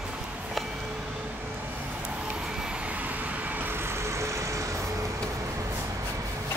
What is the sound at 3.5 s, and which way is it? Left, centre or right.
Vehicle, right.